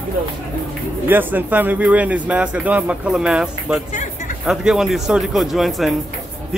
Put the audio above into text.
Yes, and family, we were in these masks. I don't have my color mask, but I have to get one of these surgical joints and